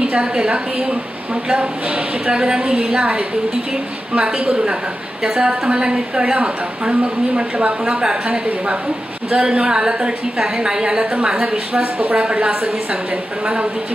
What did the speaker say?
विचार केला की म्हटलं चित्राबेनांनी लिहिलं आहे की उदीची माती करू नका, त्याचा अर्थ मला नीट कळला होता. म्हणून मग मी म्हटलं बापूंना प्रार्थना केली, बापू जर नळ आला तर ठीक आहे, नाही आला तर माझा विश्वास तोकडा पडला असं मी समजेन, पण मला उदीची.